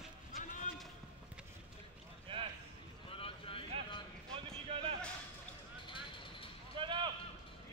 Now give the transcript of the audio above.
Yes. One of you go left. Spread out.